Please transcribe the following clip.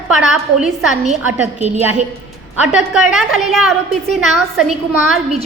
पाडा पोलिसांनी अटक केली आहे. अटक करण्यात आलेल्या आरोपीचे नाव सनीकुमार.